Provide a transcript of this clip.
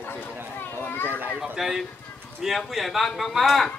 เพราะว่าไม่ใช่ไลฟ์ ขอบใจเมียผู้ใหญ่บ้านมากๆ